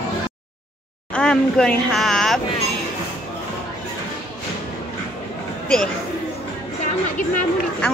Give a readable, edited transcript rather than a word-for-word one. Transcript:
I'm going to have this. I'm